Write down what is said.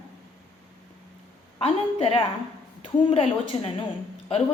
ಅನಂತರ ಧೂಮ್ರಲೋಚನನು.